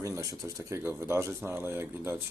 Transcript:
Powinno się coś takiego wydarzyć, no ale jak widać.